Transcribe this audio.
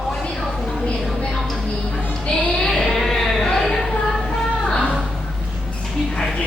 โอ้ยไม่เอาของเปลี่ยนเอาไม่เอาคนนี้นี่ เฮ้ยน่ารักอ่ะ พี่ถ่ายเก่ง